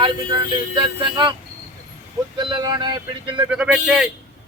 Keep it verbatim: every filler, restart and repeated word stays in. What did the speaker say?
కార్మికుల విద్యార్థి సంఘం పుత్తిళ్లలోనే పిడికిళ్ళు బిగబెట్టి.